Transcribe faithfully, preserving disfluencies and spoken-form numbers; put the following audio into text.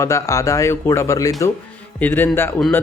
ಆದಾಯ ಕೂಡ ಬರಲಿದ್ದು, ಇದರಿಂದ ಉನ್ನತ.